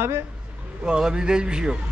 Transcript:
Abi? Vallahi bizde hiçbir şey yok.